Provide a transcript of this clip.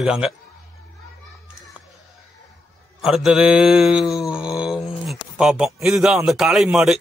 இருக்காங்க. அடுத்தது பார்ப்போம். இதுதான் அந்த காளை மாடு.